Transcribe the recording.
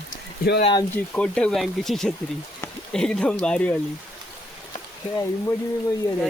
हे बघा आमची कोटक बँकेची छत्री, एकदम भारी वाली. इमोजी बिमोजी आहे.